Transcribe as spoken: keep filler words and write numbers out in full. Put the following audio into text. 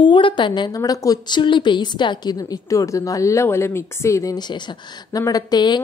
കൂടെ തന്നെ നമ്മുടെ കൊച്ചുള്ളി പേസ്റ്റ് ആക്കിയതും ഇട്ട് കൊടുത്ത് നല്ലപോലെ മിക്സ് ചെയ്തതിന് ശേഷം നമ്മുടെ തേങ്ങ.